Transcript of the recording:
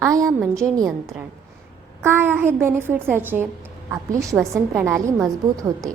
आयाम म्हणजे नियंत्रण. काय आहेत बेनिफिट्स याचे? आपली श्वसन प्रणाली मजबूत होते.